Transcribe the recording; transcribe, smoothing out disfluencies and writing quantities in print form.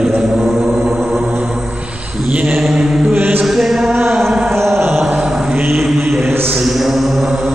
Amor, y en tu esperanza viviré, Señor.